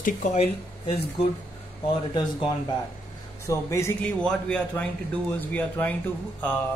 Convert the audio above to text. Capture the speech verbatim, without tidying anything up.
Stick oil is good or it has gone bad. So basically what we are trying to do is we are trying to uh,